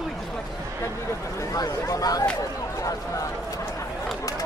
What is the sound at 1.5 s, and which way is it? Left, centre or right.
Speech, left.